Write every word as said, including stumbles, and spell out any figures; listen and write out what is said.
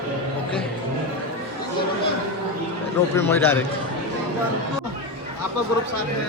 Okay, रोपवेमध्ये direct. आपका group साथ में.